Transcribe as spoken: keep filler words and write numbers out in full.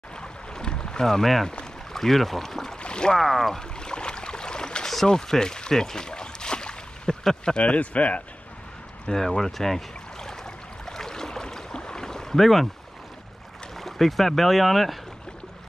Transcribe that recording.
Oh man, beautiful. Wow. So thick, thick. Oh, wow. That is fat. Yeah, what a tank. Big one. Big fat belly on it.